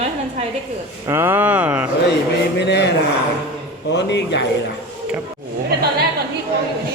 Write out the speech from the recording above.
ธนันชัยได้เกิด อ่า เฮ้ยไม่แน่นะเพราะนี่ใหญ่นะ ครับ แต่ตอนแรกตอนที่เขาอยู่นี่